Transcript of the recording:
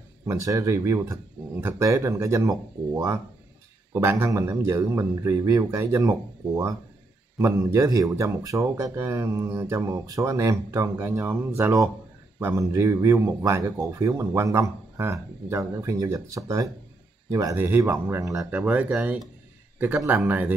Mình sẽ review thực tế trên cái danh mục của bản thân mình nắm giữ, mình review cái danh mục của mình giới thiệu cho một số anh em trong cái nhóm Zalo, và mình review một vài cái cổ phiếu mình quan tâm ha cho cái phiên giao dịch sắp tới. Như vậy thì hy vọng rằng là với cái cách làm này thì.